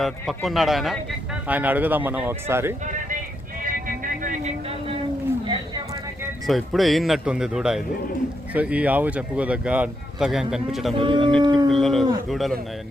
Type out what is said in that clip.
పక్కున్నాడు ఆయన, ఆయన అడుగుదాం మనం ఒకసారి. సో ఇప్పుడే ఈనట్టుంది దూడ ఇది. సో ఈ ఆవు చెప్పుకోదగ్గ అంతగా ఏం కనిపించడం లేదు. అన్నిటికీ పిల్లలు దూడలు ఉన్నాయి.